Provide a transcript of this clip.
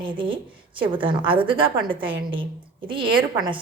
అనేది చెబుతాను. అరుదుగా పండుతాయండి. ఇది ఏరు పనస.